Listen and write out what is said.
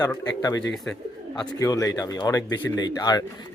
কারণ 1টা বেজে গেছে। আজকেও লেট, আমি অনেক বেশি লেট। আর